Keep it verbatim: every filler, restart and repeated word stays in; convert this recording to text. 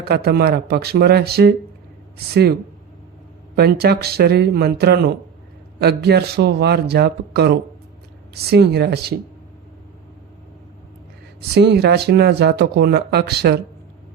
તમારા પક્ષમાં રહેશે. શિવ પંચાક્ષરી મંત્રનો અગિયારસો વાર જાપ કરો. સિંહ રાશિ. સિંહ રાશિના જાતકોના અક્ષર.